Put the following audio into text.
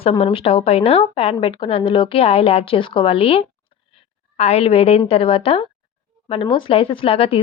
మనం స్టవ్ పైన ప్యాన్ పెట్టుకొని అందులోకి ఆయిల్ యాడ్ చేసుకోవాలి. ఆయిల్ వేడైన తర్వాత మనము స్లైసెస్ లాగా.